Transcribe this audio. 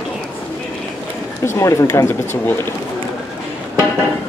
There's more different kinds of bits of wood.